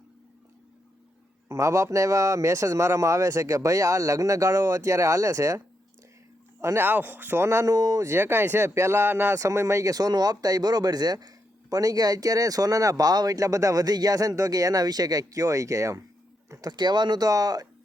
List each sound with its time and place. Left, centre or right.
1.5 s speech: right
6.6 s speech: right
9.0 s speech: right
9.3 s speech: right
16.5 s speech: right